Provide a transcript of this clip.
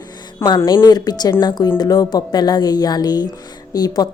మా అన్నయ్య నేర్పించాడు నాకు ఇందులో పప్పు ఎలా వేయాలి, ఈ.